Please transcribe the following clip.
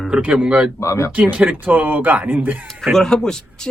그렇게 뭔가 웃긴 마음이 아프네. 캐릭터가 아닌데. 그걸 하고 싶지.